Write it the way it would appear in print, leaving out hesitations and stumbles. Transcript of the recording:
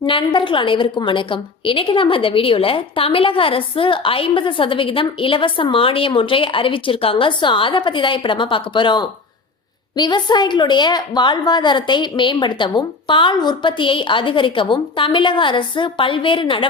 நண்பர்கள் அனைவருக்கும் வணக்கம். இன்னைக்கு நம்ம இந்த வீடியோல தமிழக அரசு 50% இலவச மானியம் ஒன்றை அறிவிச்சிருக்காங்க. ஸோ அதை பத்தி தான் இப்ப நம்ம பார்க்க போறோம். விவசாயிகளுடைய வாழ்வாதாரத்தை மேம்படுத்தவும் பால் உற்பத்தியை அதிகரிக்கவும் தமிழக அரசு பல்வேறு